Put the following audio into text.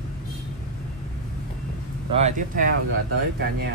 Rồi tiếp theo gửi tới cả nhà.